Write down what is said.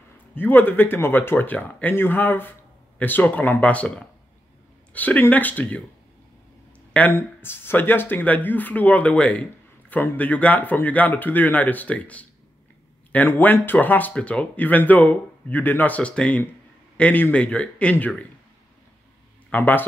You are the victim of a torture, and you have a so-called ambassador sitting next to you and suggesting that you flew all the way from Uganda to the United States and went to a hospital even though you did not sustain any major injury. Ambassador.